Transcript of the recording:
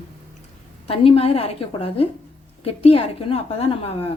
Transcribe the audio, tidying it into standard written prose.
தண்ணி மாதிரி அரைக்கக்கூடாது, கெட்டியாக அரைக்கணும். அப்போ தான் நம்ம